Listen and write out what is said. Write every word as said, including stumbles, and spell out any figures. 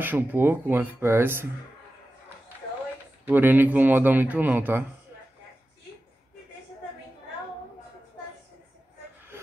Um pouco o F P S. Porém não incomoda muito não, tá?